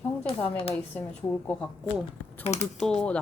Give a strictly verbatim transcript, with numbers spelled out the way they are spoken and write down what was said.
형제 자매가 있으면 좋을 것 같고 저도 또.